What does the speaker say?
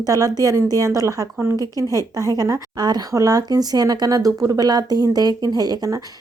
ᱛᱟᱞᱟ ᱫᱤ ᱟᱨ ᱤᱧ ᱛᱮᱭᱟᱝ ᱫᱚ ᱞᱟᱦᱟ ᱠᱷᱚᱱ ᱜᱮᱠᱤᱱ ᱦᱮᱡ ᱛᱟᱦᱮᱸ ᱠᱟᱱᱟ᱾ ᱟᱨ ᱦᱚᱞᱟ ᱠᱤᱱ ᱥᱮᱱ ᱟᱠᱟᱱᱟ ᱫᱩᱯᱩᱨ ᱵᱮᱞᱟ, ᱛᱮᱦᱮᱧ ᱛᱮᱜᱮ ᱠᱤᱱ ᱦᱮᱡ ᱟᱠᱟᱱᱟ᱾